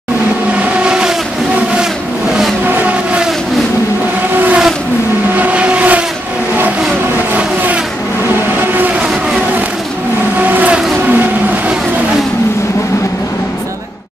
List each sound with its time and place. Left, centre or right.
0.8 s vehicle: centre
5.4 s vehicle: right
7.3 s vehicle: right